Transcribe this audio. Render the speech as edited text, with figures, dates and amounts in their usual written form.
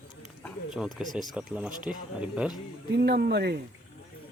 চমৎকার সাইজ কাতলা মাছটি আরিফ ভাইয়ের। 3 নম্বরে।